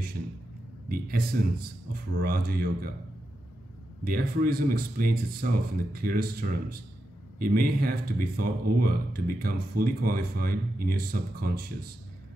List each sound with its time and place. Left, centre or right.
0.8 s speech: right
4.0 s speech: right